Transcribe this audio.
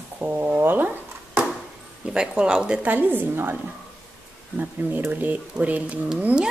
Cola e vai colar o detalhezinho, olha. Na primeira orelhinha.